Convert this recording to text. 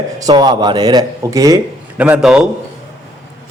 ဆော့ရပါတယ်တဲ့။ Okay နံပါတ်3။